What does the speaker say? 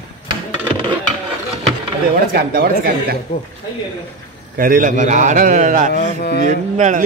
அப்படியே உடச்சு காமிட்டா, உடச்சு காமிட்டா. கறியில பாரு. அடடடடா. என்னடா?